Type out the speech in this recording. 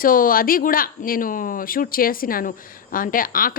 So అది కూడా నేను షూట్ చేసినాను. అంటే.